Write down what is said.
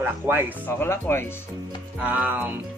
Clockwise. O, clockwise.